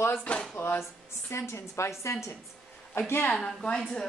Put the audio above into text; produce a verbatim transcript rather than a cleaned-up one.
Clause by clause, sentence by sentence. Again, I'm going to